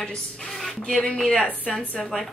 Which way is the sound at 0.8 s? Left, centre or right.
Left.